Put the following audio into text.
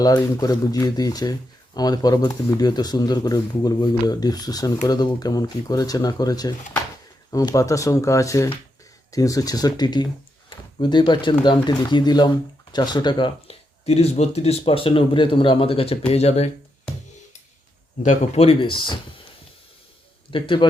Colouring করে বুঝিয়ে দিয়েছে। আমাদের পরবর্তী ভিডিওতে সুন্দর করে ভূগোল বইগুলো ডিসক্রিপশন করে দেবো, কেমন কী করেছে না করেছে। এবং পাতার সংখ্যা আছে 366টি। বুঝতেই পারছেন, দামটি দেখিয়ে দিলাম 400 টাকা। 30-32% উপরে তোমরা আমাদের কাছে পেয়ে যাবে। দেখো পরিবেশ দেখতে।